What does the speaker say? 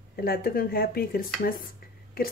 எல்லாத்துக்கும் happy Christmas.